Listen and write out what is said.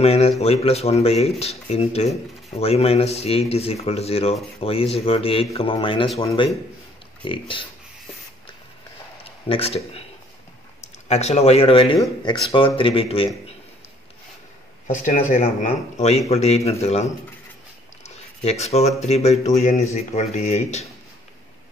Minus y plus 1 by 8 into y minus 8 is equal to 0, y is equal to 8 comma minus 1 by 8. Next, ஆக்சுவலாக y ஓட value x power 3 by 2n. First என்ன செய்யலாம் அப்படின்னா, y equal to 8 எடுத்துக்கலாம். X power 3 by 2n is equal to 8.